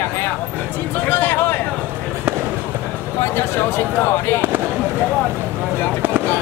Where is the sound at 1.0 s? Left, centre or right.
Left.